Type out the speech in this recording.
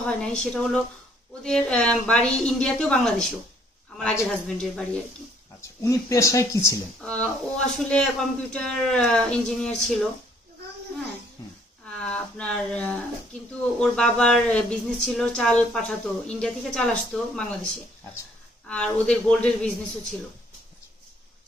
হয় নাই, সেটা হলো ওদের বাড়ি ইন্ডিয়াতেও বাংলাদেশেও, আমার আগের হাজবেন্ডের বাড়ি আর কি। আচ্ছা, উনি পেশায় কি ছিলেন? ও আসলে কম্পিউটার ইঞ্জিনিয়ার ছিল। হ্যাঁ, আপনার কিন্তু ওর বাবার বিজনেস ছিল, চাল পাঠাতো ইন্ডিয়া থেকে, চাল আসতো বাংলাদেশে। আচ্ছা। আর ওদের গোল্ডের বিজনেসও ছিল।